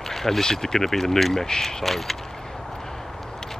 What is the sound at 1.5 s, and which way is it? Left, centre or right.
Speech, left.